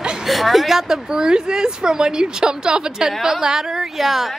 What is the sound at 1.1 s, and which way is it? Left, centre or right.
A woman's voice, right.